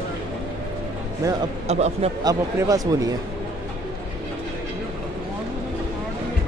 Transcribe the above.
मैं अब अपने पास वो नहीं है।